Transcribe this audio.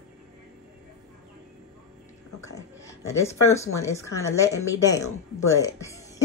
Okay, now this first one is kind of letting me down, but